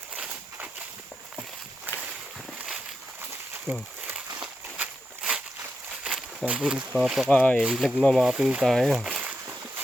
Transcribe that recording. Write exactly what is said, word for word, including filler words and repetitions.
Oh. Habang nagpapakain, nagmamapping tayo.